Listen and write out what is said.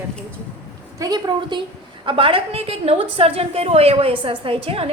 થઈ છે. થઈ ગઈ પ્રવૃત્તિ. આ બાળકને કંઈક નવું જ સર્જન કર્યું હોય એવો અહેસાસ થાય છે અને.